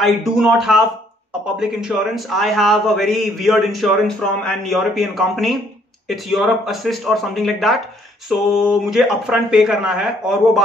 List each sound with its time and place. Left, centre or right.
0.0 s a man's voice: centre